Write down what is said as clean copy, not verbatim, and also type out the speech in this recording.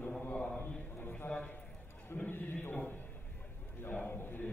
Le renvoi rapide en obstacle 2018 donc. Il a remporté.